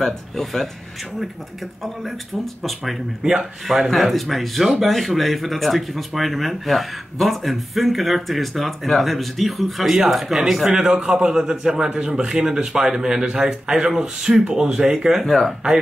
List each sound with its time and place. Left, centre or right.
0.0 s speech: centre
1.8 s a man's voice: centre
10.7 s a man's voice: centre
15.2 s speech: centre